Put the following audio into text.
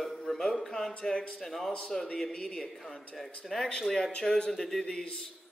Remote context and also the immediate context. And actually, I've chosen to do these